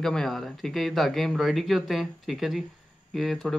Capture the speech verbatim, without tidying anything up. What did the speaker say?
का मेयार है, ठीक है। ये धागे एम्ब्रॉयडरी के होते हैं, ठीक है जी। ये थोड़े।